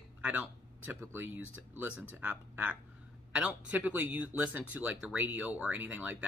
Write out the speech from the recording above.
I don't typically listen to I don't typically listen to like the radio or anything like that.